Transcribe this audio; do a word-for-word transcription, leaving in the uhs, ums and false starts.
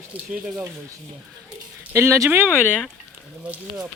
İşte şey de kalmıyor içinde. Elin acımıyor mu öyle ya? Elim acıyor.